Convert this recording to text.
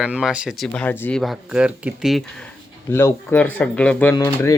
माशाची भाजी, भाकर, किती लवकर सगळं बनवून रेडी.